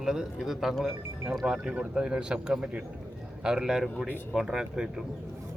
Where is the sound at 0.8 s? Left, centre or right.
Right.